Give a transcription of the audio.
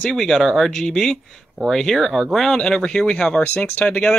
See, we got our RGB right here, our ground, and over here we have our sinks tied together.